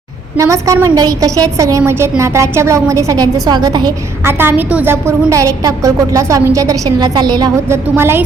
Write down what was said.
नमस्कार मंडळी, कसे आहेत सगळे? मजेत ना? तर आजच्या ब्लॉगमध्ये सगळ्यांचं स्वागत आहे. आता आम्ही तुळजापूरहून डायरेक्ट अक्कलकोटला स्वामींच्या दर्शनाला चाललेलो आहोत. जर तुम्हालाही